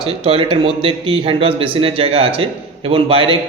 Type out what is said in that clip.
টয়লেটের মধ্যে একটি হ্যান্ড ওয়াশ বেসিনের জায়গা আছে এবং বাইরে।